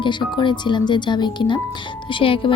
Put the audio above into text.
জিজ্ঞাসা করেছিলাম যে যাবে কিনা, তো সে একেবারে।